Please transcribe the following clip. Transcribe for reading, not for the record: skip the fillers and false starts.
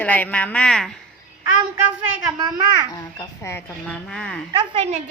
อะไรมาม่า กาแฟกับมาม่า กาแฟกับมาม่า กาแฟ